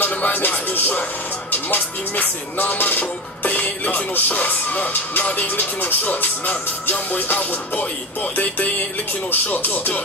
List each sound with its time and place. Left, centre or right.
0.0 s speech: left
1.5 s music: left